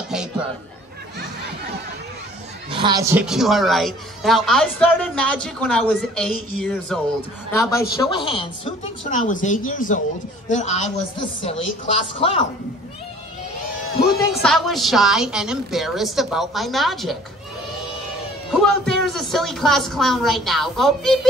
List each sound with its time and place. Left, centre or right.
0.1 s a woman's voice: centre
2.7 s a woman's voice: centre
14.3 s a woman's voice: centre
18.5 s a woman's voice: centre